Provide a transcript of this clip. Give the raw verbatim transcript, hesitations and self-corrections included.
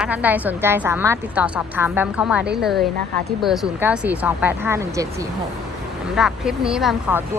ท่านใดสนใจสามารถติดต่อสอบถามแบมเข้ามาได้เลยนะคะ ที่เบอร์ ศูนย์ เก้า สี่ สอง แปด ห้า หนึ่ง เจ็ด สี่ หกสำหรับคลิปนี้แบมขอตัว